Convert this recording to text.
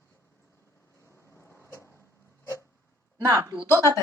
На блюдо на.